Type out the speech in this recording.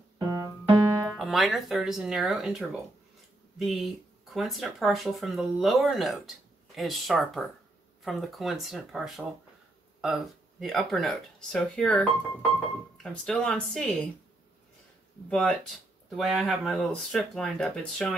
A minor third is a narrow interval. The coincident partial from the lower note is sharper from the coincident partial of the upper note. So here, I'm still on C, but the way I have my little strip lined up, it's showing.